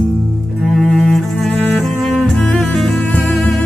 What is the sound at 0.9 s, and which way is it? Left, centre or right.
Cello, centre.